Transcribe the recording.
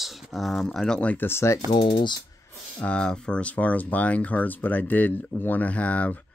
I don't like to set goals for as far as buying cards, but I did want to have